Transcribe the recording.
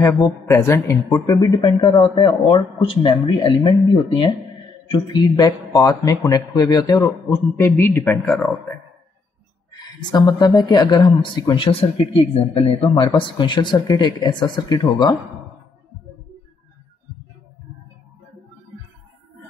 है वो present input पे भी डिपेंड कर रहा होता है और कुछ मेमोरी एलिमेंट भी होते हैं जो फीडबैक पाथ में कनेक्ट हुए हुए होते हैं और उन पे भी डिपेंड कर रहा होता है। इसका मतलब है कि अगर हम सीक्वेंशियल सर्किट की एग्जांपल लें तो हमारे पास सीक्वेंशियल सर्किट एक ऐसा सर्किट होगा।